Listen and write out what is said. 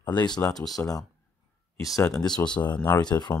Alayhi salatu wasalam, he said, and this was narrated from